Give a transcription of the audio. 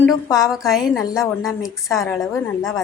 ரெண்டும் பாவக்காயும் நல்லா ஒன்றா மிக்ஸ் ஆகிற அளவு நல்லா.